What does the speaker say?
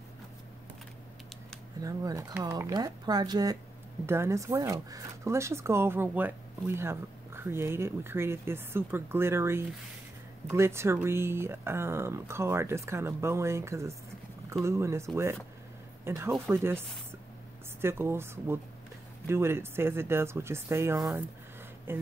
And I'm going to call that project done as well. So let's just go over what we have created. We created this super glittery card that's kind of bowing because it's glue and it's wet. And hopefully this Stickles will do what it says it does, which is stay on. And